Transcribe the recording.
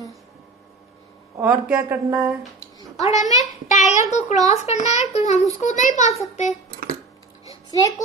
और क्या करना है? और हमें टाइगर को क्रॉस करना है, तो हम उसको नहीं पा सकते। स्नेक को।